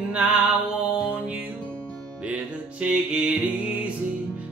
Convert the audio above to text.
I warn you, better take it easy.